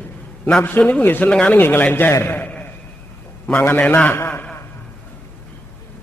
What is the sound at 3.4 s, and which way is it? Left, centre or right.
A man's voice, left.